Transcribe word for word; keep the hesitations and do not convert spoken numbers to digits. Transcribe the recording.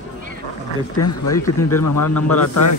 अब देखते हैं भाई कितनी देर में हमारा नंबर आता है।